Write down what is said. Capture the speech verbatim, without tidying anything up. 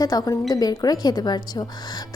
তখন কিন্তু বের করে খেতে পারছো।